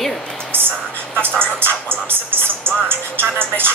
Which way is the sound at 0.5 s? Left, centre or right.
Right.